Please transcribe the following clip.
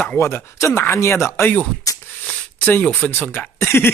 掌握的，这拿捏的，哎呦，真有分寸感。